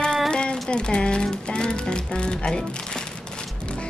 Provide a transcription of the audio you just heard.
タンタンタンタンタンタン。あれ？